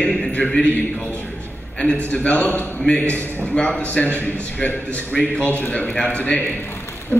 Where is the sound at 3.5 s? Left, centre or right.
Left.